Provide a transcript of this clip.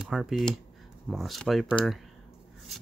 Harpy, Moss Viper,